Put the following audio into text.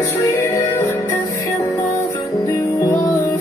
If your mother knew all of.